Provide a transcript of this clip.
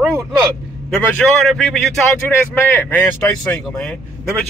Rude. Look, the majority of people you talk to that's mad, man, stay single, man. The